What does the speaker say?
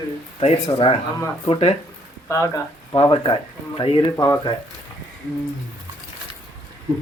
தயிர் சோறா? ஆமாம். கூட்டு? பாவக்காய். பாவக்காய். தயிர் பாவக்காய்.